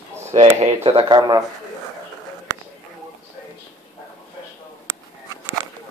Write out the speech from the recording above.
Say hey to the camera.